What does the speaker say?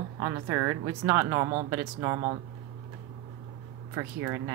On the 3rd. It's not normal, but it's normal for here and now.